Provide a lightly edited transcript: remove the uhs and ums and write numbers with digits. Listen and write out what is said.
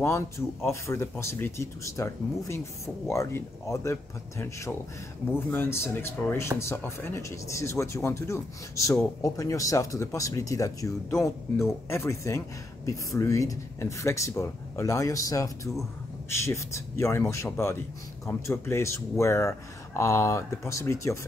Want to offer the possibility to start moving forward in other potential movements and explorations of energies. This is what you want to do. So open yourself to the possibility that you don't know everything. Be fluid and flexible. Allow yourself to shift your emotional body. Come to a place where the possibility of